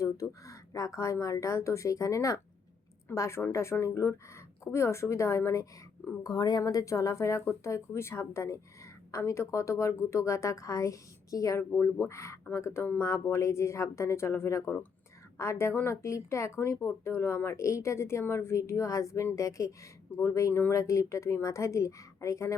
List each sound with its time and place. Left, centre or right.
0.0 s speech: left
6.2 s speech: left
16.0 s speech: left
20.5 s speech: left
20.7 s speech: left